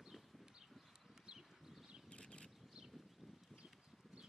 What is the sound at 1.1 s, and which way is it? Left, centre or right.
Horse, centre.